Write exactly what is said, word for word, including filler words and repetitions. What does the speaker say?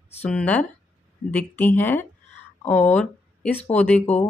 सुंदर दिखती हैं। और इस पौधे को।